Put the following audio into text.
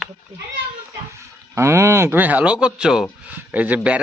তুমি হ্যালো করছো। এই যে।